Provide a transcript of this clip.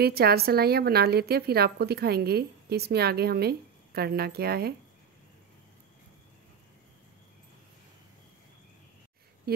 ये 4 सिलाइयाँ बना लेते हैं, फिर आपको दिखाएंगे कि इसमें आगे हमें करना क्या है। ये।